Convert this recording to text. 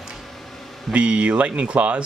The Lightning Claws.